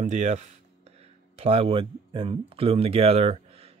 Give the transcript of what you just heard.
MDF plywood and glue them together.